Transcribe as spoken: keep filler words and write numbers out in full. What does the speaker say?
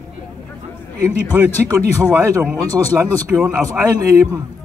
In die Politik und die Verwaltung unseres Landes gehören auf allen Ebenen.